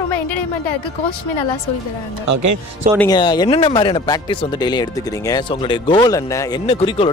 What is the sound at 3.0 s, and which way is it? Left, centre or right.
Speech, centre.